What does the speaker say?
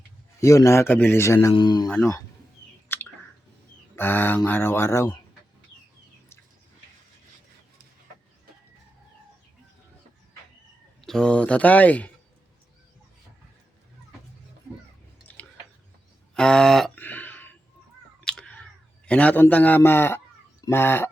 Yun, nakakabili siya ng ano, pang araw-araw. So, tatay, hinaot unta nga.